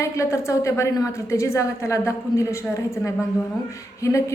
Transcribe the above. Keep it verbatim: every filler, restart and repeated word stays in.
ऐकलं तर चौथ्या बारीनं मात्र त्याची जागा त्याला दाखवून दिल्याशिवाय राहायचं नाही बांधवांनो, हे नक्की.